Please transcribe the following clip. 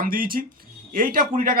দিয়েছি। এইটা 20 টাকা।